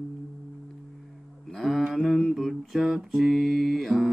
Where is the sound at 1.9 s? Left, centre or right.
Centre.